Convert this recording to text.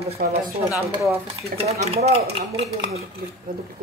باش نعمروها في وسط. نعمرو بهم هذوك.